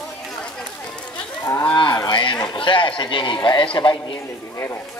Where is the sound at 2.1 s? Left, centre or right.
Left.